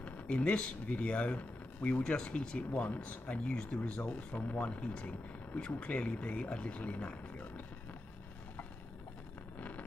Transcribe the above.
In this video, we will just heat it once and use the results from one heating, which will clearly be a little inaccurate.